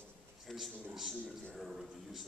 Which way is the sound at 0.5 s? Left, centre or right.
Centre.